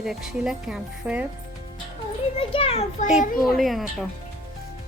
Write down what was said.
രക്ഷയില്ല. Camp fire അടിപൊളിയാണ് കേട്ടോ.